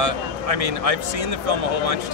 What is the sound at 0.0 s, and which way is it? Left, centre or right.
Speech, right.